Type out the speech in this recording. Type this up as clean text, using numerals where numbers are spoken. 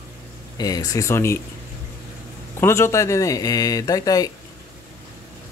水槽にこの状態でね、だいたい。